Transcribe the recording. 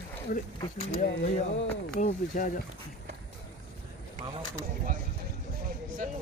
अरे भैया भैया, ओ पीछे आ जा।